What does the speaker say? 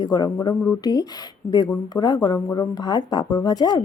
গরম গরম রুটি, বেগুন পোড়া, গরম গরম ভাত, পাঁপড় ভাজা আর।